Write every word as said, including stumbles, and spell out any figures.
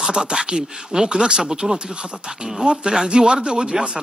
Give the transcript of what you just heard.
خطأ تحكيم، وممكن اكسب بطوله نتيجة خطأ تحكيم. وارده يعني، دي وارده ودي وارده.